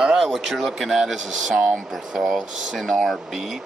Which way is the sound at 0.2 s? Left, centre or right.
Centre.